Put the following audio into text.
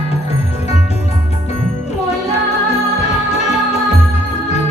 Mola.